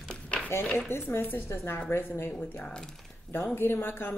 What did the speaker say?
And if this message does not resonate with y'all, don't get in my comments.